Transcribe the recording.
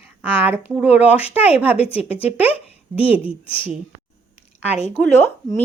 আর পুরো রসটা এভাবে চেপে চেপে দিয়ে দিচ্ছি। আর এগুলো।